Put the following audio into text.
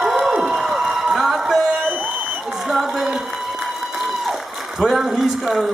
Not bad. It's not bad. Твоя англійська.